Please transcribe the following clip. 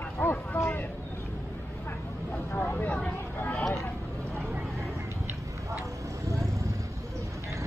Oh, sorry.